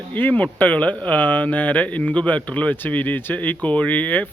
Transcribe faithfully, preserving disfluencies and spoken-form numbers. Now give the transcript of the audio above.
ഈ മുട്ടകൾ നേരെ ഇൻക്യുബേറ്ററിൽ വെച്ച് വിരിയിച്ച് ഈ കോഴിയെ.